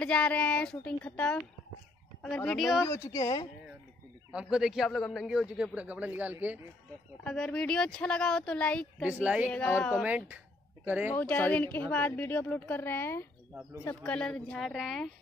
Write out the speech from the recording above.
जा रहे हैं, शूटिंग खत्म। अगर वीडियो और हम नंगे हो चुके हैं, हमको देखिए आप लोग, हम नंगे हो चुके हैं पूरा कपड़ा निकाल के। अगर वीडियो अच्छा लगा हो तो लाइक कर डिसलाइक और कमेंट करें। बहुत ज़्यादा दिन के बाद वीडियो अपलोड कर रहे हैं, सब कलर झाड़ रहे हैं।